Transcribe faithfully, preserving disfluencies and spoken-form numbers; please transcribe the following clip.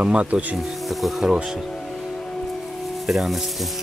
Аромат очень такой хороший. Пряности.